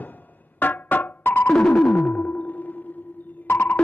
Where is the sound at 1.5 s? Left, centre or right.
Centre.